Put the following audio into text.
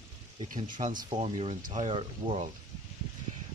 It can transform your entire world.